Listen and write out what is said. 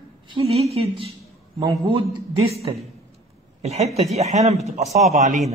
في leakage موجود distally. الحتة دي أحيانا بتبقى صعبة علينا.